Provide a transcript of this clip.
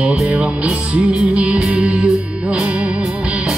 Oh, babe, I miss you, you know.